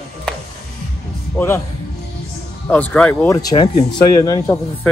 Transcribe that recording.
Well done. That was great. Well, what a champion. So yeah, no any trouble for.